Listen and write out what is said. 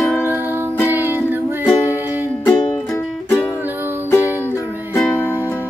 Too long in the wind, too long in the rain.